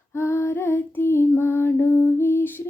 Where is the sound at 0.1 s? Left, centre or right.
Left.